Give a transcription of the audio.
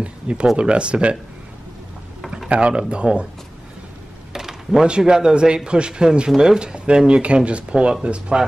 You pull the rest of it out of the hole. Once you've got those 8 push pins removed, then you can just pull up this plastic.